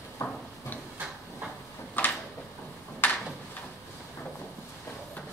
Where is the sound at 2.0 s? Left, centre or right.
Left.